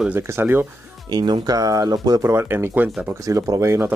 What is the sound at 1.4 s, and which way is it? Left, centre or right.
Speech, right.